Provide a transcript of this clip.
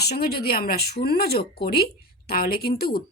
সঙ্গে যদি আমরা শূন্য যোগ করি তাহলে কিন্তু।